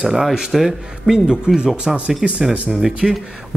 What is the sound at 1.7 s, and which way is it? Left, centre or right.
Speech, right.